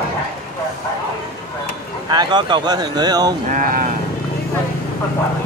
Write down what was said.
Ai có cục thì người ung.